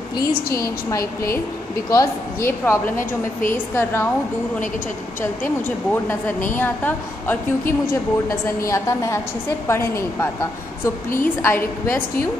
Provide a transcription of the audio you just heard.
Please change my place because ये problem है जो मैं फेस कर रहा हूँ, दूर होने के चलते मुझे बोर्ड नज़र नहीं आता और क्योंकि मुझे बोर्ड नज़र नहीं आता मैं अच्छे से पढ़ नहीं पाता। So please I request you.